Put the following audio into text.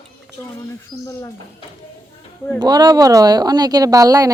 তখন অনেক সুন্দর লাগবে। বড় বড় হয়, অনেকের ভাল লাগে না।